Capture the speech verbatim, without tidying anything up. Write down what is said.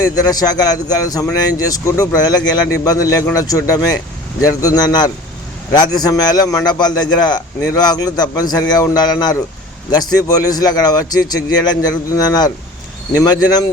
ఇతర శాఖల అధికారులు సమన్వయం చేసుకుంటూ ప్రజలకు ఎలాంటి ఇబ్బందులు లేకుండా చూడటమే జరుగుతుందన్నారు. రాత్రి సమయాల్లో మండపాల దగ్గర నిర్వాహకులు తప్పనిసరిగా ఉండాలన్నారు. గస్తీ పోలీసులు అక్కడ వచ్చి చెక్ చేయడం జరుగుతుందన్నారు. నిమజ్జనం.